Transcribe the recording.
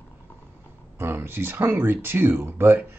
She's hungry too, but